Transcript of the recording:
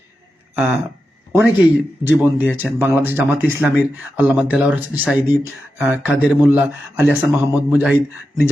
অনেকেই জীবন দিয়েছেন। বাংলাদেশ জামাতে ইসলামীর আল্লামা দেলাওয়ার হোসেন সাঈদী, কাদের মোল্লা, আলী আহসান মোহাম্মদ মুজাহিদ,